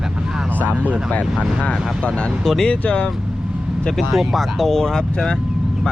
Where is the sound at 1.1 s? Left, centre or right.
Left.